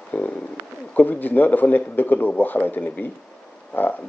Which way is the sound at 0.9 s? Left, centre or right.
Left.